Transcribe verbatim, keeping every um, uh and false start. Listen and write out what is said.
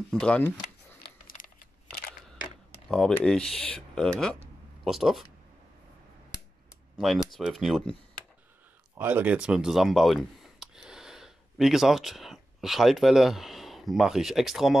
Unten dran habe ich, äh, passt auf, meine zwölf Newton. Weiter geht's mit dem Zusammenbauen. Wie gesagt, Schaltwelle mache ich extra mal.